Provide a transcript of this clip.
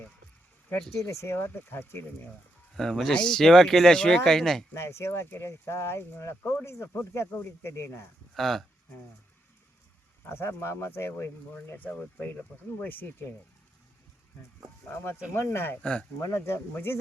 करशील सेवा तर खाशील मेवा. म्हणजे सेवा नाही करशील सेवा केल्याशिवाय काही नाही. नाही, सेवा केल्याशिवाय काय मिळणार? कवडीचं फुटक्या कवडीत कधी ना. असा मामाचा वय बोलण्याचा पहिल्यापासून वैशिष्ट्य आहे. मामाचं म्हणणं आहे. मन म्हणजे.